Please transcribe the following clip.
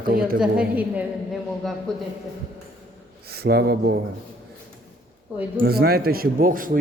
То я взагалі не могла ходити. Слава Богу. Ой, дуже Ну знаєте, що Бог свою.